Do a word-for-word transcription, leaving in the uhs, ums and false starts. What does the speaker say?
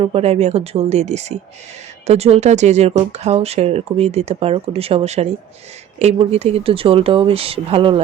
পরে আমি এখন ঝোল দিয়ে দিছি। তো ঝোলটা যে যেরকম খাও সেরকমই দিতে পারো, কোনো সমস্যা নেই। এই মুরগিতে কিন্তু ঝোলটাও বেশ ভালো লাগে।